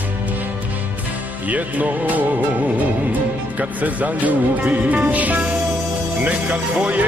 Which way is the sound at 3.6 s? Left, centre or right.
Right.